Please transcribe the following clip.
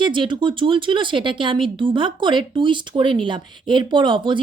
যেটুকু চুল ছিল সেটাকে আমি দুভাগ করে টুইস্ট করে নিলাম। এরপর অপোজিট।